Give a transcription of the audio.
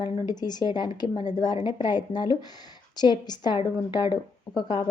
మన నుండి తీసేయడానికి మన ద్వారానే ప్రయత్నాలు చేపిస్తాడు ఉంటాడు. ఒక.